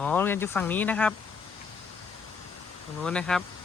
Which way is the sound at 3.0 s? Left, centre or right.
Centre.